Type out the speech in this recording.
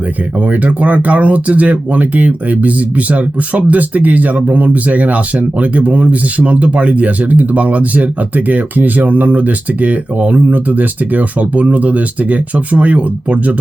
দেখে। এবং এটার করার কারণ হচ্ছে যে অনেকেই এই ভিজিট ভিসার সব দেশ থেকেই যারা ভ্রমণ ভিসা এখানে আসেন, অনেকে ভ্রমণ ভিসা সীমান্ত পাড়ি দিয়ে আসেন, কিন্তু বাংলাদেশের থেকে, দক্ষিণ এশিয়ার অন্যান্য দেশ থেকে, অনুন্নত দেশ থেকে, স্বল্প উন্নত দেশ থেকে সবসময় পর্যটক।